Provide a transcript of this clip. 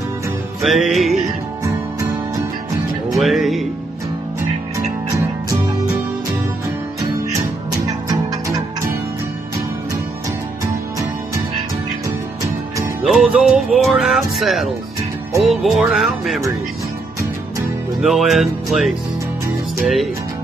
Fade away. Those old worn out saddles, old worn out memories, with no end place to stay.